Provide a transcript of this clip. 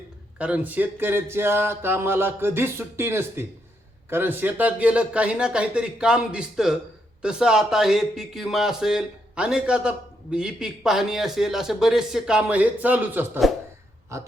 कारण शेतकऱ्याच्या कामाला कधीच सुट्टी नसते. कारण शेतात गेलं काही ना काहीतरी काम दिसतं. तसं आता हे पीक विमा असेल, अनेक आता ई पीक पाहणी असेल, असे बरेचसे कामं हे चालूच असतात. आता.